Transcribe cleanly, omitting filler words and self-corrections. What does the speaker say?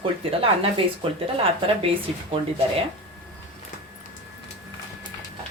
ಕೊಳ್ತಿರಲ್ಲ, ಅನ್ನ ಬೇಯಿಸ್ಕೊಳ್ತಿರಲ್ಲ, ಆ ಥರ ಬೇಯಿಸಿಟ್ಕೊಂಡಿದ್ದಾರೆ.